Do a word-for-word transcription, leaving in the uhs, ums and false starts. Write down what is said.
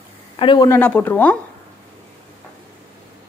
அப்படியே ஒன்று ஒன்றா போட்டுருவோம்.